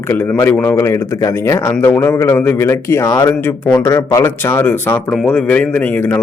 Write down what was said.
இந்த மாதிரி உணவுகளை எடுத்துக்காதீங்க. அந்த உணவுகளை வந்து விலக்கி ஆரஞ்சு போன்ற பழச்சாறு சாப்பிடும்போது விரைந்து நீங்கள் நல்லா.